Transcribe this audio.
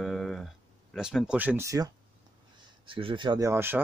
La semaine prochaine sûr, parce que je vais faire des rachats.